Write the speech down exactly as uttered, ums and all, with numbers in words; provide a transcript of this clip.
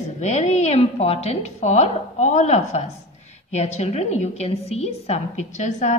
Very important for all of us. Here children, you can see some pictures are